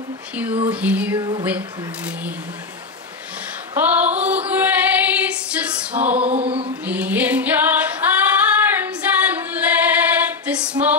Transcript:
You here with me. Oh, Grace, just hold me in your arms and let this moment.